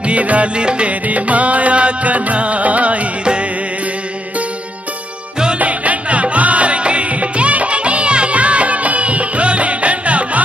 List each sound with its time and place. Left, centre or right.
0.0 s music: right
1.0 s music: right
5.6 s music: right